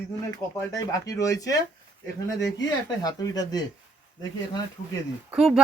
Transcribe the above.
দিদুনের কপালটাই বাকি রয়েছে। এখানে দেখি একটা হাতুড়িটা দে, দেখি এখানে ঠুকে দিই। খুব।